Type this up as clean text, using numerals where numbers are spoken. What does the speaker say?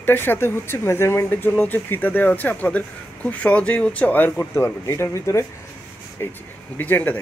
এটার সাথে হচ্ছে মেজারমেন্টের জন্য হচ্ছে ফিতা দেওয়া আছে, আপনাদের খুব সহজেই হচ্ছে ওয়্যার করতে পারবেন। এটার ভিতরে এই যে ডিজাইনটা।